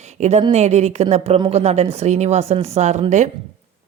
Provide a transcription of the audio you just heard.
ഇടം നേടിയിരിക്കുന്ന പ്രമുഖ നടൻ ശ്രീനിവാസൻ സാറിന്റെ.